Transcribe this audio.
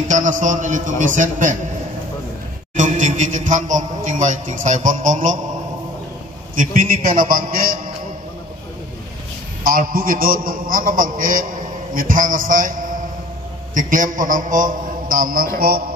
Kan ason ilitum mesen pen tum chingki chethan bom chingvai chingsai pon bomlo. Si pini pen abangke arpu kedo atum an abangke methang asai chiklem pon nangpo, dam nangpo.